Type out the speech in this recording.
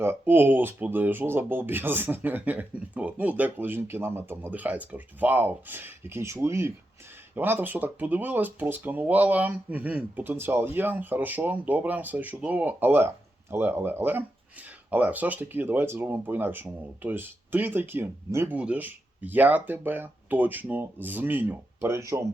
О, господи, що за балбес? От. Ну, деколи жінки нами там надихають, скажуть: "Вау, який чоловік". І вона там все так подивилась, просканувала, угу, потенціал є, хорошо, добре, все чудово, але все ж таки давайте зробимо по-інакшому. Тобто ти таким не будеш, я тебе точно зміню. Причому